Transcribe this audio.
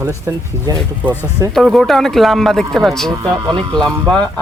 Holstein Friesian একটু cross আছে। তবে গরুটা অনেক লম্বা দেখতে পাচ্ছি। গরুটা অনেক লম্বা।